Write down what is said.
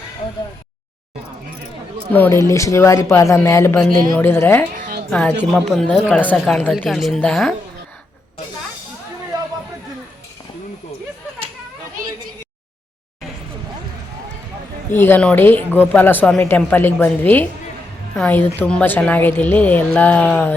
ನೋಡಿ, ಇಲ್ಲಿ ಶ್ರೀವಾರಿ ಪಾದ ಮೇಲೆ ಬಂದು ಇಲ್ಲಿ ನೋಡಿದ್ರೆ ತಿಮ್ಮಪ್ಪಂದು ಕಳಸ ಕಾಣ್ತೈತಿ ಇಲ್ಲಿಂದ. ಈಗ ನೋಡಿ, ಗೋಪಾಲ ಸ್ವಾಮಿ ಟೆಂಪಲಿಗೆ ಬಂದ್ವಿ. ಇದು ತುಂಬ ಚೆನ್ನಾಗೈತಿ ಇಲ್ಲಿ ಎಲ್ಲ.